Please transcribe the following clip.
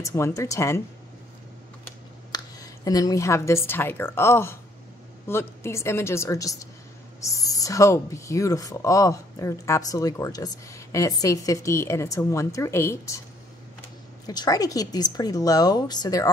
It's 1 through 10. And then we have this tiger. Oh, look, these images are just so beautiful. Oh, they're absolutely gorgeous. And it's Save 50, and it's a 1 through 8. I try to keep these pretty low so there